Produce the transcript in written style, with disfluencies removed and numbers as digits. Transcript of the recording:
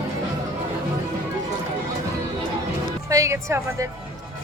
হয়ে গেছে আমাদের।